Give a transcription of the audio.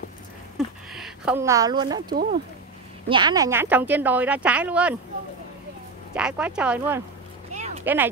Không ngờ luôn đó chú. Nhãn này, nhãn trồng trên đồi ra trái luôn. Trái quá trời luôn. Cái này.